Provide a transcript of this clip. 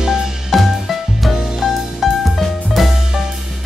(no speech)